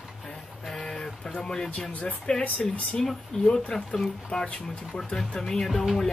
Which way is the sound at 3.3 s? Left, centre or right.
Centre.